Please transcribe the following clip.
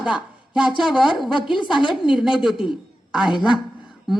ह्याच्यावर वकील साहेब निर्णय देतील. आहे ना.